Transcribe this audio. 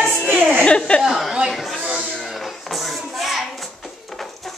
No.